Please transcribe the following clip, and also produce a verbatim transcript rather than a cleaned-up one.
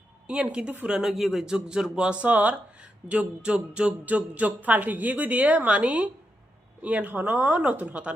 ইয়ান কিন্তু ফুরানো গিয়ে গই যোগ যোগ বছর যোগ যোগ যোগ যোগ যোগ ফাল্টে গিয়ে গই দিয়ে, মানে ইয়ান হন নতুন হতা।